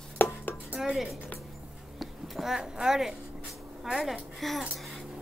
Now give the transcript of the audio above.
Heard it. Heard it. Heard it.